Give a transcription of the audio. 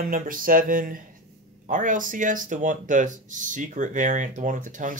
Number 7, RLCS, the secret variant, the one with the tongue